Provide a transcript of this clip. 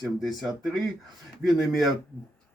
73. Він имеє.